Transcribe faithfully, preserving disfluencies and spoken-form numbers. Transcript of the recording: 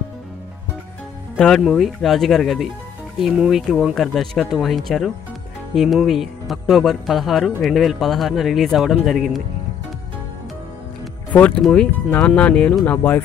Third movie రాజుగారి గది. ఈ మూవీకి ఓంకార్ దర్శకత్వం వహించారు. ఈ మూవీ అక్టోబర్ పదహారు రెండు వేల పదహారున రిలీజ్ అవ్వడం జరిగింది. ఫోర్త్ మూవీ నాన్న నేను నా బాయ్.